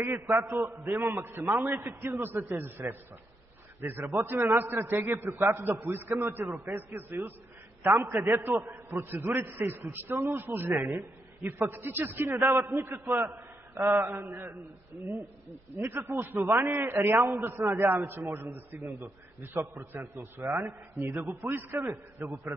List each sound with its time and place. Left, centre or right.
0.0 s a man's voice: right
8.3 s a man's voice: right
20.6 s a man's voice: right
21.7 s a man's voice: right